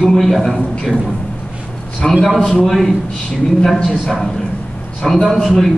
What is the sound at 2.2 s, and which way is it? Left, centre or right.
A man's voice, centre.